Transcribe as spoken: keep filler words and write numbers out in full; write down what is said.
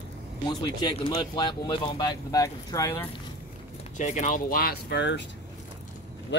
Once we check the mud flap, we'll move on back to the back of the trailer. Checking all the lights first.